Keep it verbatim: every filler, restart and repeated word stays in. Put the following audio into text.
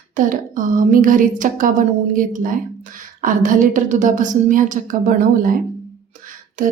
तर मी घरीच चक्का बनवून घेतला आहे. अर्धा लिटर दुधापासून मी हा चक्का बनवला आहे. तर.